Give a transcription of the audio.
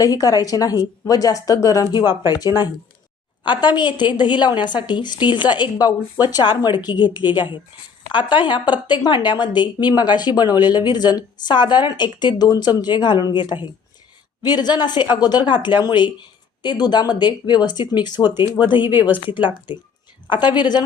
ही करायचे नाही व जास्त गरमही वापरायचे नाही. आता मी येथे दही लावण्यासाठी स्टीलचा एक बाऊल व 4 मडकी घेतलेली आहेत. आता ह्या प्रत्येक भांड्यामध्ये मी मगाशी बनवलेलं विरजण साधारण 1 ते 2 चमचे घालून घेत आहे. विरजण असे अगोदर घातल्यामुळे ते दुधामध्ये व्यवस्थित मिक्स होते व दही व्यवस्थित लागते. आता विरजण.